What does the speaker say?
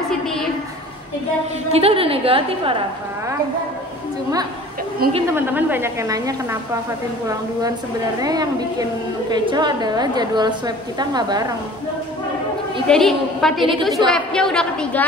Positif. Kita udah negatif, Arafah. Cuma mungkin teman-teman banyak yang nanya kenapa Fatin pulang duluan. Sebenarnya yang bikin kecoh adalah jadwal swab kita nggak bareng. Jadi Fatin itu swabnya udah ketiga.